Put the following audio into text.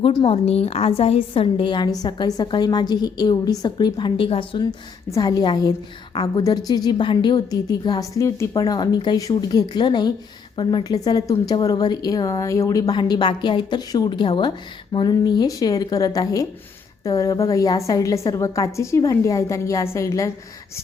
Good morning. आज आहे Sunday आणि सकाळी सकाळी माझी ही एवढी सगळी भांडी घासून झाली आहेत. अगोदरची जी भांडी होती ती घासली होती, पण मी काही शूट घेतलं नाही. पण म्हटलं चला तुमच्याबरोबर एवढी भांडी बाकी आहेत तर शूट घ्यावं, म्हणून मी हे शेअर करत आहे. तर बघा, या साईडला सर्व काचेची भांडी आहेत आणि या साईडला.